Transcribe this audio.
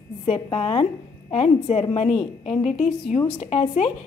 Japan and Germany, and it is used as a